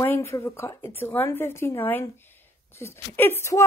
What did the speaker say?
Waiting for the car. It's 11:59. It's 12.